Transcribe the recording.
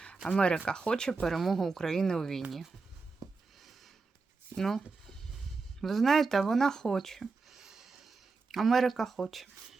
Америка хоче перемогу України у війні. Ну, ви знаєте, вона хоче. Америка хоче.